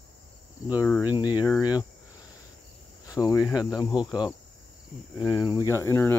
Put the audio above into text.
They're in the area, so we had them hook up, and we got internet.